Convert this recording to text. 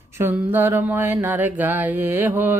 সুন্দর ময়নার গায়ে।